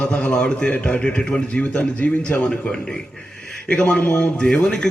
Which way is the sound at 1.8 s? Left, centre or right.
Left.